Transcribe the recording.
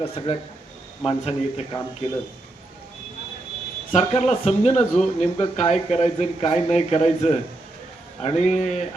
सगळ्या माणसाने इथे काम केलं. सरकारला समजेना जो नेमकं काय करायचं आणि काय नाही करायचं. आणि.